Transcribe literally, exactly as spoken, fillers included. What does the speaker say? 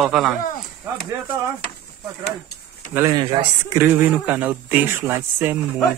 Vai lá. Tá lá, pra trás. Galerinha, já inscreva aí no canal, deixa o like, isso é muito.